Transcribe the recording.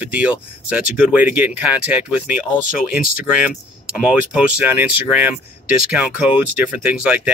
of deal. So that's a good way to get in contact with me. Also, Instagram. I'm always posted on Instagram, discount codes, different things like that.